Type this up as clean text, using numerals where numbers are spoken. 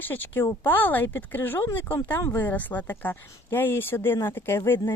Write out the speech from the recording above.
Трішечки упала і під крижовником там виросла така. Я її сюди на таке видне.